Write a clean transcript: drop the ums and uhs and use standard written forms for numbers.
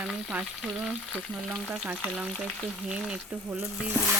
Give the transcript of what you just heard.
আমি পাঁচফোড়ন, শুকনো লঙ্কা, কাঁচা লঙ্কা, একটু হিং, একটু হলুদ দিয়ে দিলাম।